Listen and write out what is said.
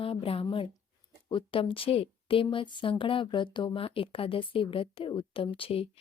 બ્રાહ્મણ ઉત્તમ છે, તેમજ સઘળા વ્રતોમાં એકાદશી વ્રત ઉત્તમ છે.